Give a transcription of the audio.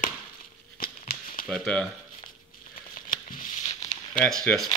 But that's just